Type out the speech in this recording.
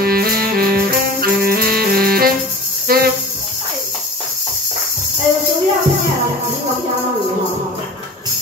有需要听的人，你拢遐拢有吼。